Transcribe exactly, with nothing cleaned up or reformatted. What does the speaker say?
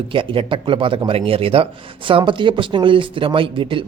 ഇരട്ടക്കൊലപാതകം അരങ്ങേറിയത്. സാമ്പത്തിക പ്രശ്നങ്ങളിൽ സ്ഥിരമായി വീട്ടിൽ.